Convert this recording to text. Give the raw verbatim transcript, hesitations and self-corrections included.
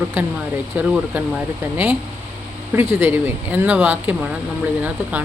കുറുക്കന്മാരെ, ചെറുകുറുക്കന്മാരെ തന്നെ പിടിച്ചു തരുവിൻ എന്ന വാക്യമാണ് നമ്മളിതിനകത്ത് കാണുന്നത്.